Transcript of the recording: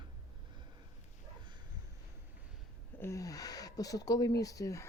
Посадкове місце.